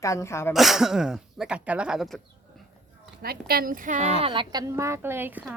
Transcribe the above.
กันค่ะไปมาก็ไม่กัดกันแล้วค่ะ รักกันค่ะ รักกันมากเลยค่ะ